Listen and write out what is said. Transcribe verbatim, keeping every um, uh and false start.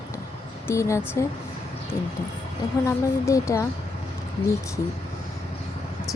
তিন আছে তিনটা। এখন আমরা যদি এটা লিখি।